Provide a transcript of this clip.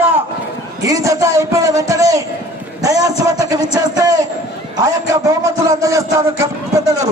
ఈ జత అయిపోయిన వెంటనే డయాస్ వద్దకు విచ్చేస్తే ఆ యొక్క బహుమతులు అందజేస్తారు పెద్దలు.